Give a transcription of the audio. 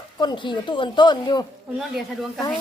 ก้นขี่กับตู้อันต้นอยู่ ผมน้องเดียสะดวงก็ให้